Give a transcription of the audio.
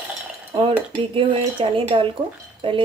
और भीगे हुए चने दाल को पहले।